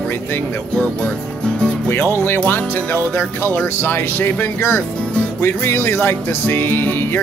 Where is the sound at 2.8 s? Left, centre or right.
Left.